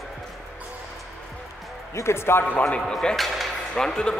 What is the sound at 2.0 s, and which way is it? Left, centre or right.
Speech, left.